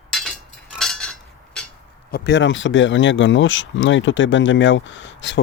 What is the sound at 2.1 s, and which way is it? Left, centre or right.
Speech, left.